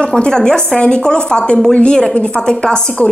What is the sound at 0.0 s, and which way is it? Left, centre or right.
A woman's voice, centre.